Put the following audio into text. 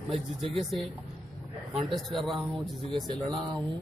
मैं जिस जगह से कॉन्टेस्ट कर रहा हूँ, जिस जगह से लड़ रहा हूँ।